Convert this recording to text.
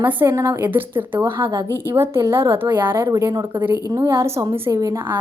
ಸಮಸ್ಯೆಯನ್ನು ನಾವು ಎದುರಿಸ್ತಿರ್ತೇವೆ. ಹಾಗಾಗಿ ಇವತ್ತೆಲ್ಲರೂ ಅಥವಾ ಯಾರ್ಯಾರು ವಿಡಿಯೋ ನೋಡ್ಕೋದಿರಿ, ಇನ್ನೂ ಯಾರು ಸ್ವಾಮಿ ಸೇವೆಯನ್ನು.